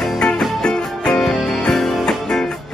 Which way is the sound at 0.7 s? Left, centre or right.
Left.